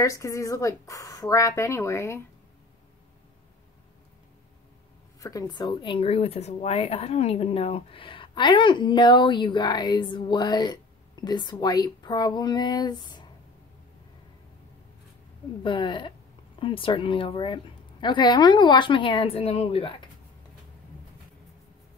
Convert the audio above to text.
Because these look like crap anyway. Freaking so angry with this white. I don't even know. I don't know, you guys, what this white problem is. But I'm certainly over it. Okay, I'm gonna go wash my hands and then we'll be back.